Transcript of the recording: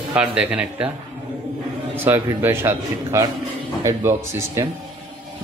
খাট দেখেন একটা 6 feet by 7 fit খাট, head box system.